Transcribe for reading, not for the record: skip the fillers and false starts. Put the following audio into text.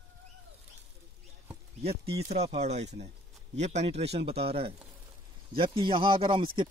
ये तीसरा फाड़ा इसने, ये पेनिट्रेशन बता रहा है। जबकि यहाँ अगर हम इसके